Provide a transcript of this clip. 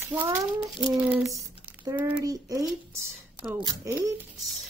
One is 3808.